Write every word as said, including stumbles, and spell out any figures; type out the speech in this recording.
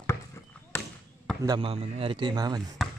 Nda maman, yari tu imaman.